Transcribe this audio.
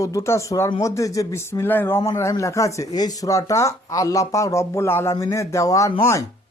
14টা সূরার মধ্যে যে বিসমিল্লাহির রহমানির রহিম লেখা আছে, এই সূরাটা আল্লাহ পাক রব্বুল আলামিনের দেওয়া নয়।